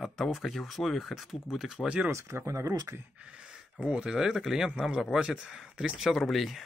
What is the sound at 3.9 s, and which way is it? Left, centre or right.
Speech, centre.